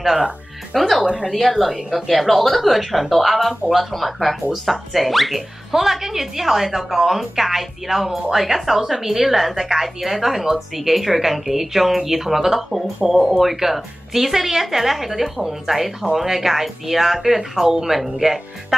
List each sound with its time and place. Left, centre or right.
0.7 s a woman's voice: centre
1.0 s speech: right
1.3 s a woman's voice: centre
13.0 s a woman's voice: centre
17.9 s a woman's voice: centre